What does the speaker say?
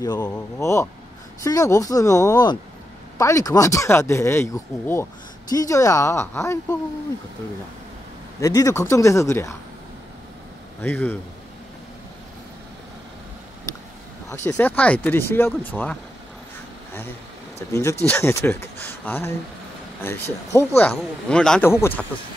실력 없으면 빨리 그만둬야 돼. 이거 뒤져야. 아이고, 이것들 그냥 내 니들 걱정돼서 그래. 아이고, 확실히 세파 애들이 실력은 좋아. 아이, 진짜 민족진영 애들. 아이, 아이, 호구야, 호구. 오늘 나한테 호구 잡혔어.